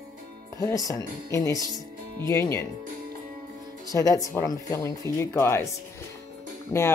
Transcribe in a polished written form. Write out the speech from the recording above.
person in this union. So that's what I'm feeling for you guys. Now,